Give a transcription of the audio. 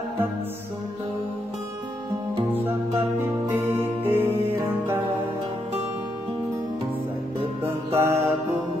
Tatsulo sa kapipikiran ka sa debang.